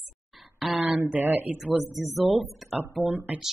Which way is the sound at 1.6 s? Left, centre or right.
Centre.